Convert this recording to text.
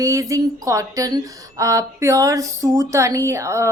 Amazing cotton, pure सूत आणि.